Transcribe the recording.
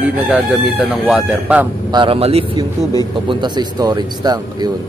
Hindi nagagamitan ng water pump para ma-lift yung tubig papunta sa storage tank. Yun.